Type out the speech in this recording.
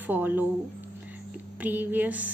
Follow previous.